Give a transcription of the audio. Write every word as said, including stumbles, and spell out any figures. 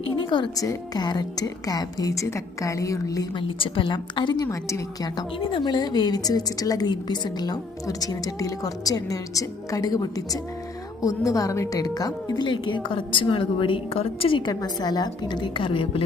ഇനി കുറച്ച് carrot, cabbage, തക്കാളി, ഉള്ളി, മല്ലിച്ചപ്പെല്ലാം അരിഞ്ഞു മാറ്റി വെക്കാം കേട്ടോ. ഇനി നമ്മൾ വേവിച്ച് വെച്ചിട്ടുള്ള ഗ്രീൻ പീസ് ഉണ്ടല്ലോ, ഒരു ചീനച്ചട്ടിയിൽ കുറച്ച് എണ്ണ ഒഴിച്ച് കടുക് പൊട്ടിച്ച് ഒന്ന് വറവിട്ടെടുക്കാം. ഇതിലേക്ക് കുറച്ച് മുളക് പൊടി, കുറച്ച് ചിക്കൻ മസാല, പിന്നെ ഈ കറിവേപ്പില.